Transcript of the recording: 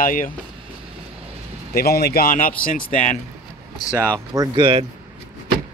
Value. They've only gone up since then, so we're good.